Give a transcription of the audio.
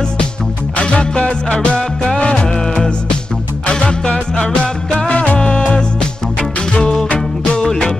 A rockers, a rockers, a rockers, a rockers. Go, go.